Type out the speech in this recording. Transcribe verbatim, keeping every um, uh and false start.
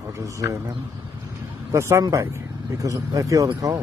I'll just zoom in. They sunbake because they feel the cold.